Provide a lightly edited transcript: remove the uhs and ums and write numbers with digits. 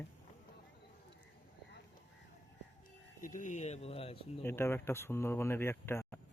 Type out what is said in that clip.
এটাও একটা সুন্দরবনেরই একটা।